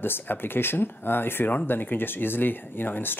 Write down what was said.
this application. If you don't, then you can just easily, install.